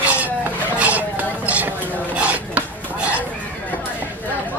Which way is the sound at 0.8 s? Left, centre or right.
Right.